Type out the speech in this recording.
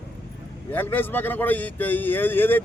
వెంకటేశ్వర పక్కన కూడా ఏదైతే.